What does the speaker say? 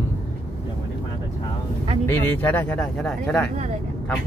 อย่างวันนี้มาแต่เช้าเลย อันนี้ ดีดีใช้ได้ใช้ได้ใช้ได้ใช้ได้ เพื่ออะไรเนี่ย ทำ